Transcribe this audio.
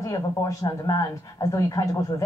Of abortion on demand as though you kind of go to a